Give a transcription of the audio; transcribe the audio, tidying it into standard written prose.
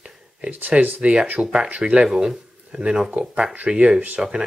It says the actual battery level, and then I've got battery use, so I can